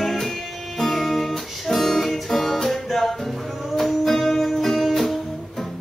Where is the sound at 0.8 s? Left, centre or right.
Centre.